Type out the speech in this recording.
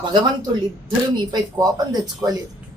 భగవంతుళ్ళు ఇద్దరు మీపై కోపం తెచ్చుకోలేదు.